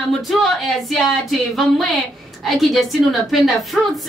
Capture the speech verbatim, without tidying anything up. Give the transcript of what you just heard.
Mutuo easya ati vamwe aki Justin unapenda fruits.